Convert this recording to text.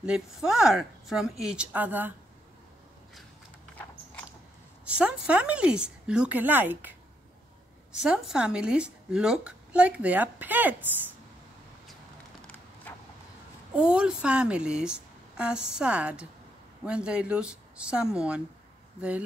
live far from each other. Some families look alike. Some families look like their pets. All families are sad when they lose someone they